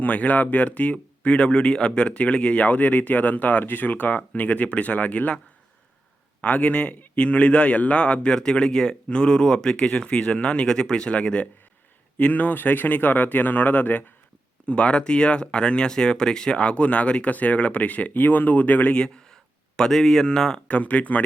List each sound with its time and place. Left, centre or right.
0.0 s a man's voice: left
6.4 s a man's voice: left
18.9 s speech: centre
20.7 s a man's voice: left